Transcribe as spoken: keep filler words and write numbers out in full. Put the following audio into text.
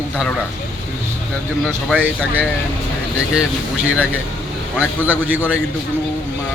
ধারণা, তার জন্য সবাই তাকে দেখে বসিয়ে রাখে, অনেক খোঁজাখুঁজি করে, কিন্তু কোনো।